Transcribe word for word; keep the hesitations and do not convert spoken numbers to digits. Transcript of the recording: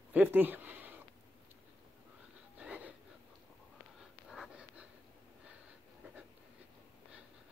Fifty.